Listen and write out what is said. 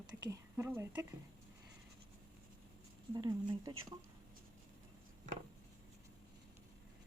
Такий рулетик. Беремо ниточку.